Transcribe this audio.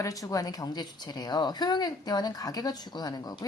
추구하는 경제 주체래요. 효용의 극대화는 가계가 추구하는 거고요.